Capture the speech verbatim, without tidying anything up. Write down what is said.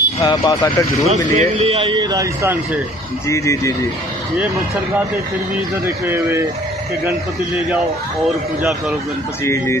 पास आकर जरूर मिलिए। फैमिली आई है राजस्थान से। जी जी जी जी। ये मच्छर खाते फिर भी इधर रखे हुए कि गणपति ले जाओ और पूजा करो गणपति। जी जी।